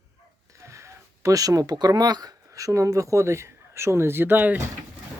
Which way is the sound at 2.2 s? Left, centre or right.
Right.